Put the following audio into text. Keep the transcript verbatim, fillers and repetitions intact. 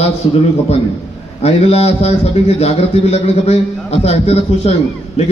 सुधरणियूं खपनि ऐं इन लाइ असांखे सभिनी खे जागृति बि लॻणि खपे। असां हिते त ख़ुशि आहियूं, लेकिन।